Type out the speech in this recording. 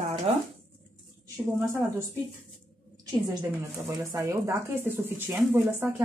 Și vom lăsa la dospit 50 de minute, voi lăsa eu. Dacă este suficient, voi lăsa chiar.